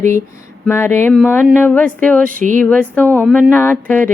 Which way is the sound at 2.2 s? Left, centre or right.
Right.